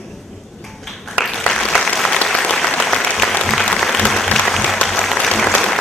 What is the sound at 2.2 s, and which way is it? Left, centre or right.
Applause, centre.